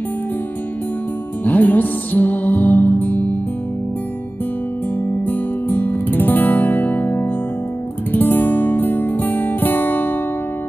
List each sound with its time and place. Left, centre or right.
1.4 s music: left
5.2 s music: left